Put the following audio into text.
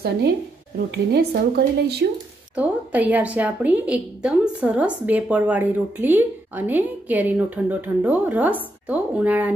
અને રોટલીને સર્વ કરી લઈશું. તો તૈયાર છે આપણી એકદમ સરસ બે પડવાળી રોટલી અને કેરીનો ઠંડો ઠંડો રસ. તો ઉનાળાની